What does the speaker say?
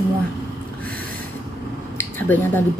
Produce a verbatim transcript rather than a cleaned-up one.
Semua. Cabenya tadi.